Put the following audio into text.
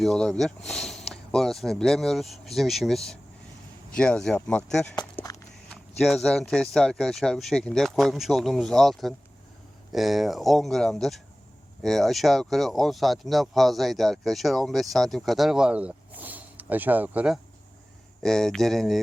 Olabilir. Orasını bilemiyoruz. Bizim işimiz cihaz yapmaktır. Cihazların testi arkadaşlar bu şekilde. Koymuş olduğumuz altın 10 gramdır. Aşağı yukarı 10 santimden fazlaydı arkadaşlar. 15 santim kadar vardı. Aşağı yukarı derinliği.